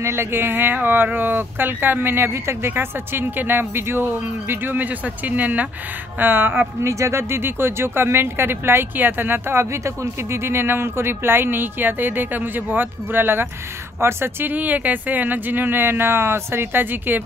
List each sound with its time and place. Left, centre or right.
0.0 s speech: right
6.9 s speech: right